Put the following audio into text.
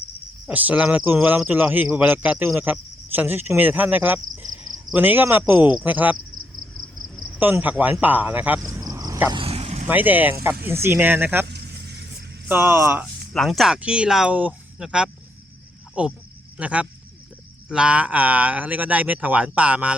อัสสลามุอะลัยกุมวะเราะมะตุลลอฮิวะบะเราะกาตุฮ์นะครับสันติสุขมีแต่ท่านนะครับ วันนี้ก็มาปลูกนะครับ ต้นผักหวานป่านะครับ กับไม้แดงกับอินซีแมนนะครับ ก็หลังจากที่เรานะครับ อบนะครับ ลาเรียกว่าได้เม็ดผักหวานป่ามา